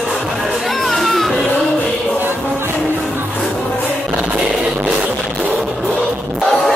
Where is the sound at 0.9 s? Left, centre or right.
Centre.